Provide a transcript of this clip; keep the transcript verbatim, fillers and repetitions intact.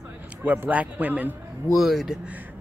Where black women would